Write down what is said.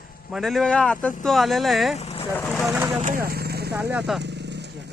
मंडळी बघा, आताच तो आलेला आहे. चर्चिंग वगैरे गेलता का? आता चालले आता.